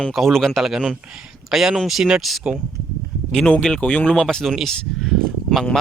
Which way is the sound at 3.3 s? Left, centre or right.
Centre.